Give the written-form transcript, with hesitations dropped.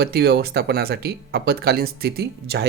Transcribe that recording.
आपत्ती व्यवस्थापनासाठी आपत्कालीन स्थिती जाहीर.